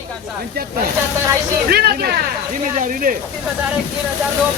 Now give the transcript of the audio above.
75, 80, 3000, 3000, 3000 1, 3002.